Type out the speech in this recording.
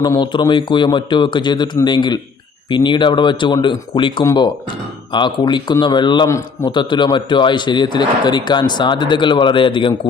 മൂത്രമൊഴിക്കുകയോ മറ്റോ ഒക്കെ ചെയ്തിട്ടുണ്ടെങ്കിൽ പിന്നീട് അവിടെ വെച്ചുകൊണ്ട് കുളിക്കുമ്പോൾ ആ കുളിക്കുന്ന വെള്ളം മൊത്തത്തിലോ മറ്റോ ആയി ശരീരത്തിലേക്ക് തെറിക്കാൻ സാധ്യതകൾ വളരെയധികം.